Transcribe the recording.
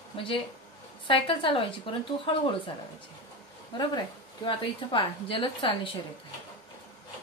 म्हणजे सायकल चालवायची परंतु हळूहळू चालवायची, बरोबर आहे. किंवा आता इथं पहा, जलद चालणे शर्यत आहे.